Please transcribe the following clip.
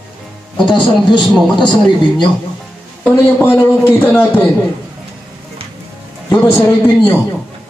Mataas ang views mo, mataas ang revenue. Ano yung pangalawang kita natin? Di ba sa revenue?